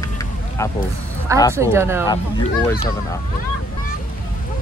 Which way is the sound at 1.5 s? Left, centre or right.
Centre.